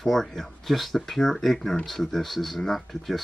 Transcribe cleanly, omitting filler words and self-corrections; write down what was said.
For him. Just the pure ignorance of this is enough to just